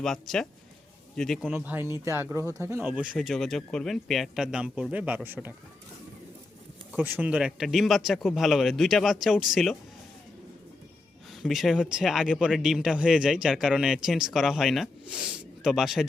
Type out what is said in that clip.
বাচ্চা। যদি কোনো ভাই নিতে আগ্রহ থাকেন অবশ্যই যোগাযোগ করবেন। পেয়ারটার দাম পড়বে 1200 টাকা। খুব সুন্দর একটা ডিম বাচ্চা, খুব ভালো করে দুইটা বাচ্চা উঠছিল। বিষয় হচ্ছে আগে পরে ডিমটা হয়ে যায়, যার কারণে চেঞ্জ করা হয় না। তো বাসায়।